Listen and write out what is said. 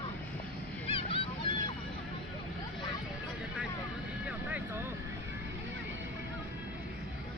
带走，带走，带走。